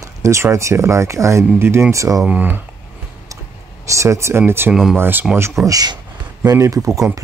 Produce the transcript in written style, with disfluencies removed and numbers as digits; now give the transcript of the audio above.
This right here, like I didn't set anything on my smudge brush. Many people complain.